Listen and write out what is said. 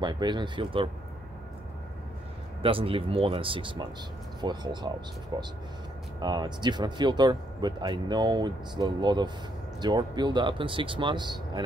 My basement filter doesn't live more than 6 months for the whole house, of course. It's different filter, but I know it's a lot of dirt build up in 6 months, and